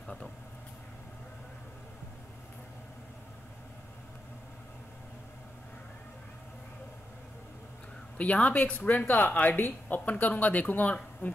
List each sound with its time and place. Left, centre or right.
0.0 s vehicle: centre
8.2 s speech: left